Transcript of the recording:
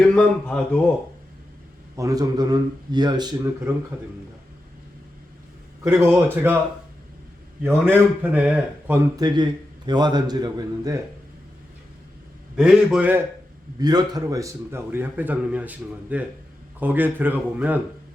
이름만 봐도 어느 정도는 이해할 수 있는 그런 카드입니다. 그리고 제가 연애운편에 권태기 대화단지라고 했는데 네이버에 미러타로가 있습니다. 우리 협회장님이 하시는 건데 거기에 들어가 보면